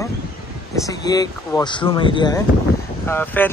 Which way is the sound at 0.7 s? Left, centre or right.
Centre.